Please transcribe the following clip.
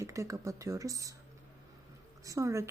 Birlikte kapatıyoruz. Sonraki